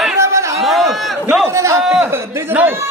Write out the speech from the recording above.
9 9।